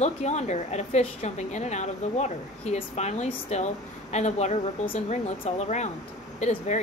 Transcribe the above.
Look yonder at a fish jumping in and out of the water. He is finally still, and the water ripples in ringlets all around. It is very